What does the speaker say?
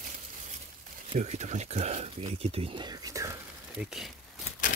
여기도 보니까 애기도 있네. 여기도 애기.